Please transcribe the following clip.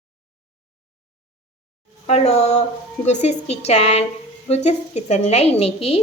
Hello, குசிஸ் kitchen. குசிஸ் கிச்சனில் இன்றைக்கி